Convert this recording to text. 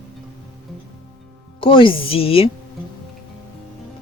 Козі.